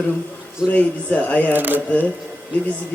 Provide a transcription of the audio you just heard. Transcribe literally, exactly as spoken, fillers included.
Burayı bize ayarladı ve bizi.